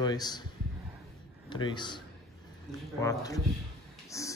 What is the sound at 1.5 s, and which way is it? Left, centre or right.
Speech, centre.